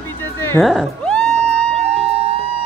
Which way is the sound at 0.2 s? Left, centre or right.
Centre.